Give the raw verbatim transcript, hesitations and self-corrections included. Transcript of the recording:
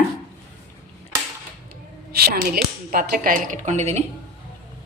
ನಾನಿಲ್ಲಿ ಒಂದು ಪಾತ್ರೆ ಕಾಯಲಿಕ್ಕೆ ಇಟ್ಕೊಂಡಿದ್ದೀನಿ.